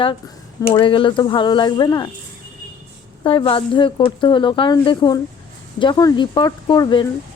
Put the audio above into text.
মরে গেলে তো ভালো লাগবে না, তাই বাধ্য হয়ে করতে হলো। কারণ দেখুন, যখন রিপোর্ট করবেন।